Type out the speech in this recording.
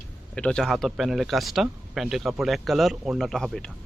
এটা হচ্ছে হাতের প্যানেলের কাজটা, প্যান্টের কাপড় এক কালার, ওড়নাটা হবে এটা।